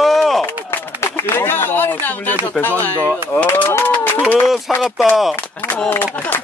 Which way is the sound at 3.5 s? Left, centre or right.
Left.